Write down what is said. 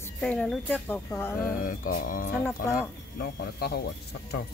Đây là lúc trước có nó có nó tao hậu sắp trâu.